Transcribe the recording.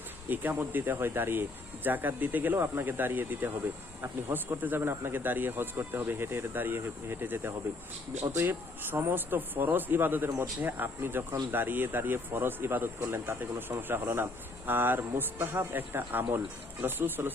ইকামত দিতে হয় দাঁড়িয়ে, জাকাত দিতে গেলেও আপনাকে দাঁড়িয়ে দিতে হবে। আপনি হজ করতে যাবেন, আপনাকে দাঁড়িয়ে হজ করতে হবে, হেঁটে হেঁটে দাঁড়িয়ে হেঁটে যেতে হবে। অতএব সমস্ত ফরজ ইবাদতের মধ্যে আপনি যখন দাঁড়িয়ে দাঁড়িয়ে ফরজ ইবাদত করলেন, তাতে কোনো সমস্যা হলো না। আর মুস্তাহাব একটা আমল, রসুল।